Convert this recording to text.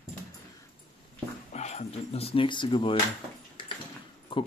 Und das nächste Gebäude. Guck.